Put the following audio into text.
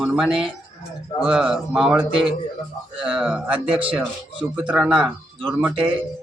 होनमाने व मावळते अध्यक्ष सुपुत्रांना जोडमटे.